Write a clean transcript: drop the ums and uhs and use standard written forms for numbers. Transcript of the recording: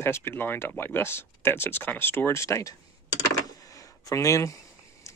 It has to be lined up like this. That's its kind of storage state. From then,